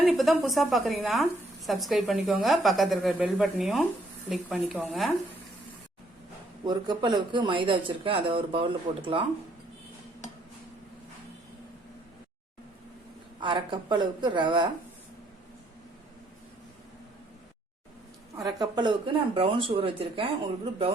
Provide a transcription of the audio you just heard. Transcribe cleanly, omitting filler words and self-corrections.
இப்போ தான் புதுசாக பார்க்குறீங்கன்னா சப்ஸ்கிரைப் பண்ணிக்கோங்க. பக்கத்தில் இருக்கிற பெல் பட்டனையும் கிளிக் பண்ணிக்கோங்க. ஒரு கப் அளவுக்கு மைதா வச்சுருக்கேன், அதை ஒரு பவுலில் போட்டுக்கலாம். அரை கப் அளவுக்கு ரவை, அரை கப் அளவுக்கு நான் ப்ரௌன் சுகர் வச்சுருக்கேன். உங்களுக்கு ப்ரௌன்